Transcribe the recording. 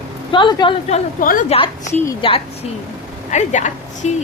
চলো চলো চলো চলো, যাচ্ছি যাচ্ছি, আরে যাচ্ছি।